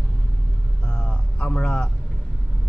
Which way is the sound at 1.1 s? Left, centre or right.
Left.